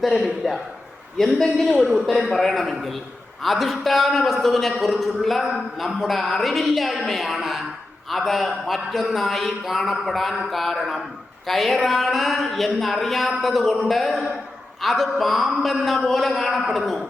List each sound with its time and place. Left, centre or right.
0.0 s a man's voice: centre